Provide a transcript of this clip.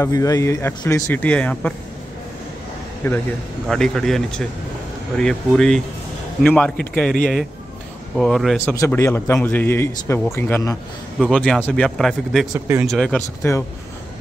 View है, ये actually city है यहाँ पर। ये देखिए गाड़ी खड़ी है नीचे और ये पूरी न्यू मार्केट का एरिया है। और सबसे बढ़िया लगता है मुझे ये इस पर वॉकिंग करना, because यहाँ से भी आप ट्रैफिक देख सकते हो, एंजॉय कर सकते हो।